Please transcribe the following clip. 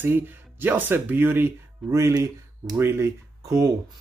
Jelsebeuty, really, really cool.